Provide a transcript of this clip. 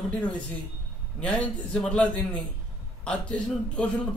కమిటీని వేసి న్యాయం చేసి మరలా దీన్ని ఆ చేసిన దోషులను.